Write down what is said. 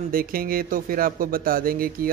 हम देखेंगे तो फिर आपको बता देंगे कि।